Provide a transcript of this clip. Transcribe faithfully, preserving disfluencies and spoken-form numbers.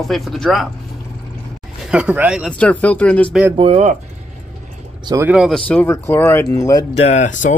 For the drop. All right, let's start filtering this bad boy off. So look at all the silver chloride and lead uh, sulfate.